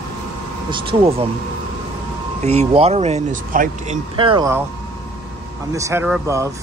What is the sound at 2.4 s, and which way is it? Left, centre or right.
Speech, centre.